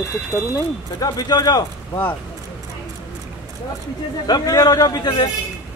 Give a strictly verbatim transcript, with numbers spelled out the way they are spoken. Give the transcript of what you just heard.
कुछ करूँ नहीं। चाचा पीछे हो जाओ, बस सब क्लियर हो जाओ पीछे से।